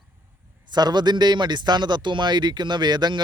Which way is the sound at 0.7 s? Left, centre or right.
Right.